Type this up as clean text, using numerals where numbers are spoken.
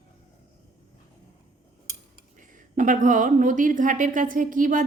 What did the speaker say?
number ঘ, নদীর ঘাটের কাছে কি বা